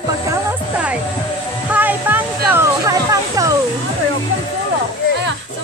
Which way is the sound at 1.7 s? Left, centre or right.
Centre.